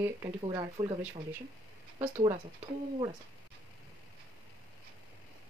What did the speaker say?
24 hour full coverage foundation, बस थोड़ा सा थोड़ा सा।